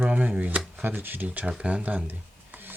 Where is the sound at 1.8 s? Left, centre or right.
Right.